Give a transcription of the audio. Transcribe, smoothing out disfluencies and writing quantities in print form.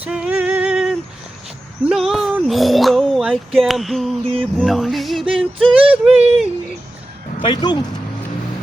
No, I can't believe we're living to dream. Paidong.